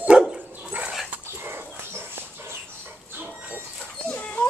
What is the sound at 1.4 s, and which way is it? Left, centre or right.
Dog, right.